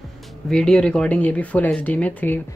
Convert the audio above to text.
Video recording ये भी full HD में 3।